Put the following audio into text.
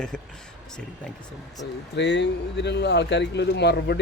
ശരി, thank you so much. ഇത്രയും ഇതിലുള്ള ആൾക്കാർക്കുള്ളൊരു മറുപടി.